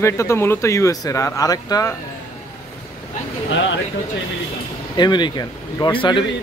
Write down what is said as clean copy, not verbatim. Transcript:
তো মূলত ইউএস এর, আর আরেকটা হচ্ছে American. Dot certificate.